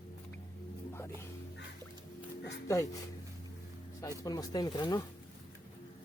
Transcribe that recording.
भारी मस्त आहेत, साईज पण मस्त आहे मित्रांनो.